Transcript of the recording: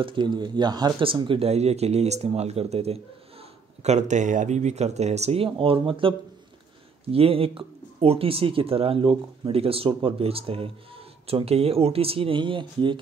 के लिए या हर किस्म की डायरिया के लिए इस्तेमाल करते थे, करते हैं, अभी भी करते हैं, सही है। और मतलब ये एक OTC की तरह लोग मेडिकल स्टोर पर बेचते हैं, चूँकि ये OTC नहीं है, ये।